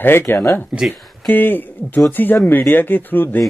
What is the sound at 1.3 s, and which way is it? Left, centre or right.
Speech, left.